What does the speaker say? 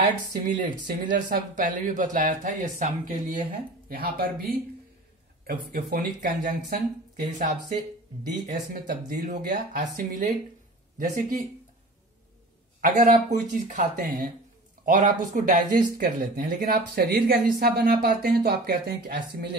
एडसिमिलेट, similar शब्द पहले भी बतलाया था, ये सम के लिए है। यहां पर भी एफोनिक कंजंक्शन के हिसाब से DS में तब्दील हो गया। एसिमिलेट, जैसे कि अगर आप कोई चीज खाते हैं और आप उसको डाइजेस्ट कर लेते हैं लेकिन आप शरीर का हिस्सा बना पाते हैं तो आप कहते हैं कि